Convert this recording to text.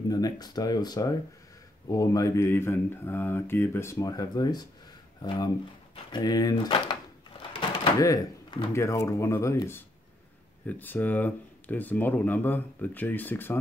In the next day or so, or maybe even GearBest might have these. And yeah, you can get hold of one of these. It's there's the model number, the G600.